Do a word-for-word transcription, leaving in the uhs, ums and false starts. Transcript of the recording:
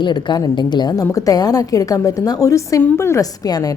എടുക്കാനുണ്ടെങ്കിൽ നമുക്ക് തയ്യാറാക്കി എടുക്കാൻ പറ്റുന്ന ഒരു സിമ്പിൾ റെസിപ്പിയാണ്.